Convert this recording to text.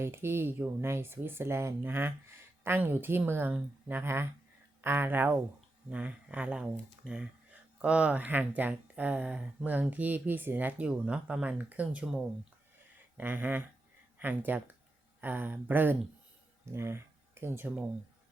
ที่อยู่ในสวิตเซอร์แลนด์นะคะตั้งอยู่ที่เมืองนะคะ อาเรานะอาเรานะก็ห่างจาก เมืองที่พี่ศิรัตน์อยู่เนาะประมาณครึ่งชั่วโมง นะฮะห่างจาก เบิร์น นะครึ่งชั่วโมง